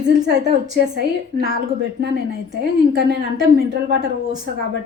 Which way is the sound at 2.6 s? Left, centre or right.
Right.